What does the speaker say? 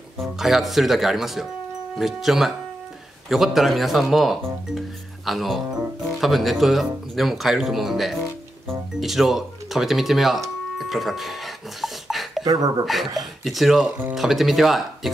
開発するだけありますよ。めっちゃうまい。よかったら皆さんも多分ネットでも買えると思うんで、一度食べてみては、一度食べてみてはいか。